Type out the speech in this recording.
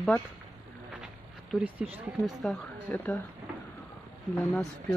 Бат в туристических местах. Это для нас впервые.